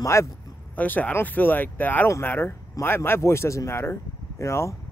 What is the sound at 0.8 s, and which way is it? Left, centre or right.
Speech, centre.